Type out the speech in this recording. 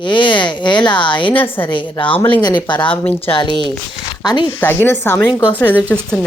ఎలా అయినా సరే రామలింగని పరాభవించాలి అని తగిన సమయం కోసం ఎదురుచూస్తున్నాడు.